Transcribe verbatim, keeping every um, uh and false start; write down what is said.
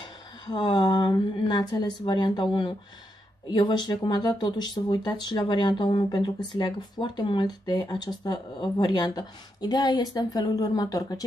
Uh, n-ați ales varianta unu. Eu v-aș recomanda totuși să vă uitați și la varianta unu pentru că se leagă foarte mult de această uh, variantă. Ideea este în felul următor, că cei